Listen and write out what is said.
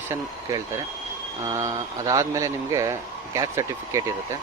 ಕೇಳ್ತಾರೆ. ಅದಾದಮೇಲೆ ನಿಮಗೆ ಕ್ಯಾಸ್ಟ್ ಸರ್ಟಿಫಿಕೇಟ್ ಇರುತ್ತೆ.